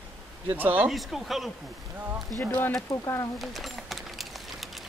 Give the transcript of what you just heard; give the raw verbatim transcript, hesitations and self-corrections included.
Že co? Máte nízkou chalupu. Že dole nefouká, nahoře.